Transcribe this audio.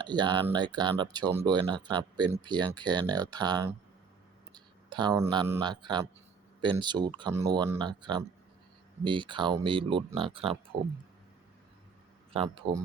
ญาณในการรับชมด้วยนะครับ เป็นเพียงแค่แนวทาง เท่านั้นนะครับ เป็นสูตรคำนวณนะครับ มีเข้ามีหลุดนะครับผม ครับผม